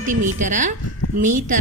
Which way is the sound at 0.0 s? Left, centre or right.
Right.